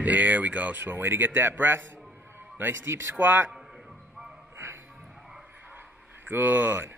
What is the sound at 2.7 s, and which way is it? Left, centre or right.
Speech, right.